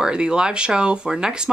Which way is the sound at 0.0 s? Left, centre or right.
Right.